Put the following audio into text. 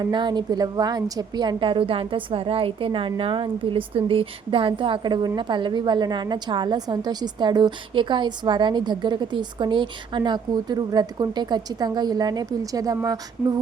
అని పిలవ్వా అని చెప్పి అంటారు. దాంతో స్వర అయితే నాన్న అని పిలుస్తుంది. దాంతో అక్కడ ఉన్న పల్లవి వాళ్ళ నాన్న చాలా సంతోషిస్తాడు. ఇక స్వరాన్ని దగ్గరకు తీసుకొని, నా కూతురు బ్రతుకుంటే ఖచ్చితంగా ఇలానే పిలిచేదమ్మా, నువ్వు.